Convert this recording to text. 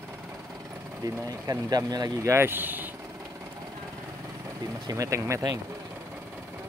Dinaikkan damnya lagi guys. Tapi masih meteng-meteng.